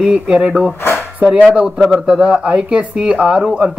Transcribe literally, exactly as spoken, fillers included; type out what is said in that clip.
D ಎರಡು. ಸರಿಯಾದ ಉತ್ತರ ಬರ್ತದ ಆಯ್ಕೆ ಸಿ ಆರು ಅಂತ.